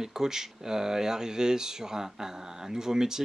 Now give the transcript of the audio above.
Coach est arrivé sur un nouveau métier.